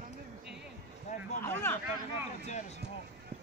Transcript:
Dai, bomba, 4-0, se no.